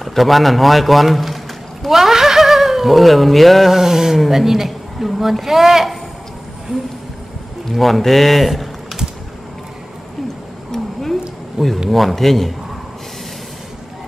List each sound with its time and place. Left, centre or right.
0.0 s a man's voice: centre
3.7 s a woman's voice: centre
7.7 s a man's voice: centre
10.7 s a sound: centre
11.6 s a woman's voice: centre
11.9 s a man's voice: centre